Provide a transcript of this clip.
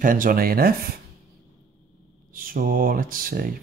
Depends on E and F. So let's see.